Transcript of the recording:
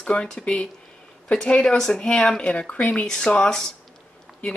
It's going to be potatoes and ham in a creamy sauce. You